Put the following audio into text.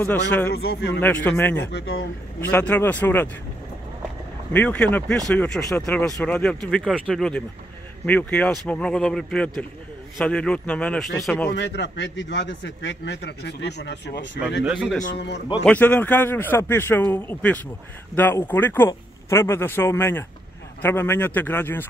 Da se nešto menja. Šta treba da se uradi? Mijuk je napisao juče šta treba da se uradi, ali vi kažete ljudima. Mijuk i ja smo mnogo dobri prijatelji. Sad je ljut na mene što sam ovde. 5,5 metra, 5,20, 5 metra, 4,5, znači ne znam gde su. Hoćete da vam kažem šta piše u pismu? Da ukoliko treba da se ovo menja, treba menjati građevinsku